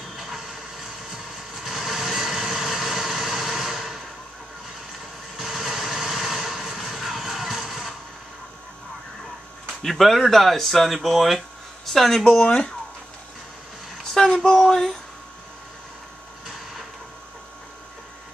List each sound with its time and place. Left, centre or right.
0.1 s vehicle: centre
5.4 s vehicle: centre
9.8 s speech: centre
12.4 s speech: left
14.2 s a sound: centre
14.6 s speech: centre